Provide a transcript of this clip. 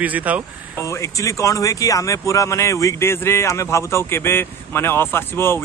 Busy ଥାଉ। ଆଉ actually କ'ଣ ହୁଏ କି ଆମେ ପୁରା ମାନେ ୱିକ୍ ଡେଜ୍ରେ ଆମେ ଭାବୁଥାଉ କେବେ ମାନେ ଅଫ୍ ଆସିବ।